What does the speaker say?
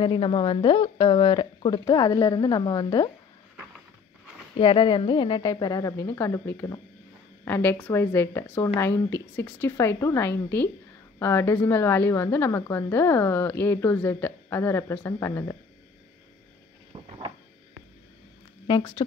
நம்ம வந்து கொடுத்து அதிலிருந்து நம்ம வந்து எரர் வந்து என்ன டைப் எரர் அப்படின்னு கண்டுபிடிக்கணும். And XYZ. So 90, 65 to 90 decimal value வந்து நமக்கு வந்து A to Z அதை ரெப்ரசன்ட் பண்ணுது. நெக்ஸ்ட்.